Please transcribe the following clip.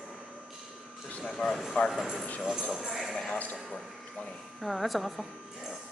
Person I borrowed the car from didn't show up till my house till 4:20. Oh, that's awful. Yeah.